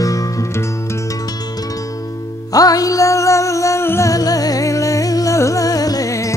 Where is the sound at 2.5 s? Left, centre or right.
Left.